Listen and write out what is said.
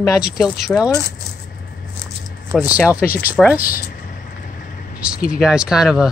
Magictilt trailer for the Sailfish Express. Just to give you guys kind of a